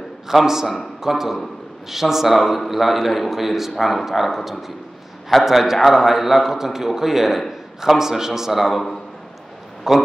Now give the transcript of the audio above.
Khamsan, 55 salaadood ilaa Ilaahay uu ka yeelay subxaanahu wa tacala 50kii, xataa jacalahaa, ilaa 50kii uu ka yeelay, khamsan, shan salaadood.